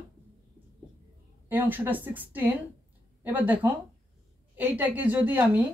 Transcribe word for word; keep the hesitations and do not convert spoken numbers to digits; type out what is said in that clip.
এই অংশটা সিক্সটিন। এবার দেখো, এইটাকে যদি আমি